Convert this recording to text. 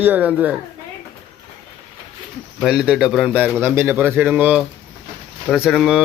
வந்து பல்லு தட்டு அப்புறம் பாருங்க. தம்பி என்ன பிரஸ் எடுங்கோ, பிரஸ் எடுங்கோ.